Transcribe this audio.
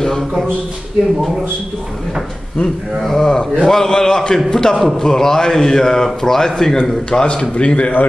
Dan kan ons een Maandag so toe gaan, hè. Ja. Well, I can put up a braai thing and the guys can bring their own.